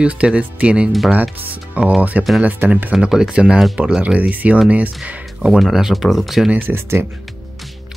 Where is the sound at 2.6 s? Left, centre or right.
Right.